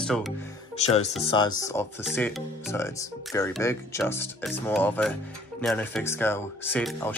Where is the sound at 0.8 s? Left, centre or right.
Centre.